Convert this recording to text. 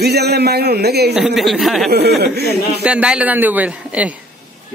दुईजनालाई माग्नुहुन्न कि? त्यहाँ दाइले जान्थ्यो पहिला। ए।